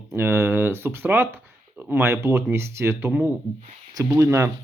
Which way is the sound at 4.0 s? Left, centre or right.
Right.